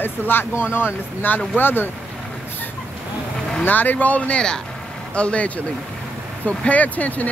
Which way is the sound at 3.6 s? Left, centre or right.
Left.